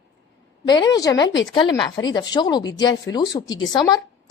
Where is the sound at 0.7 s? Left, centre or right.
Centre.